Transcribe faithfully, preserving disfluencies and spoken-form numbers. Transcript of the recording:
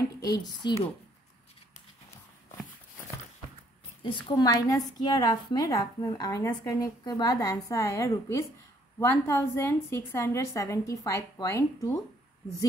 Eight zero. इसको minus किया rough में, रफ में माइनस करने के बाद आंसर आया rupees one thousand six hundred seventy five point two.